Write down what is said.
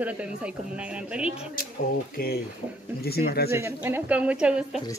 Lo tenemos ahí como una gran reliquia. Ok, muchísimas gracias. Señor. Bueno, con mucho gusto.